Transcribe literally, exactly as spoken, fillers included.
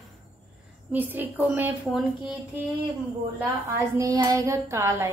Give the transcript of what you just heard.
मिस्त्री को मैं फ़ोन की थी, बोला आज नहीं आएगा कल आएगा।